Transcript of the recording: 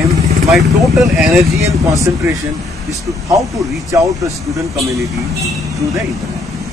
My total energy and concentration is to how to reach out the student community through the internet.